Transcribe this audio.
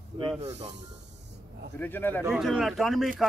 Regional autonomy का।